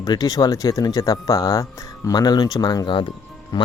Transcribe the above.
British వాళ్ళ చేతి నుంచే తప్ప మనల నుంచి మనం కాదు.